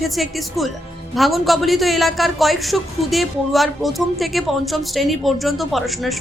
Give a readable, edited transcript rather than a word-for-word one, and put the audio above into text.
উঠেছে একটি স্কুল। ভাঙন কবলিত এলাকার কয়েকশো খুদে পড়ুয়ার প্রথম থেকে পঞ্চম শ্রেণী পর্যন্ত পড়াশোনার।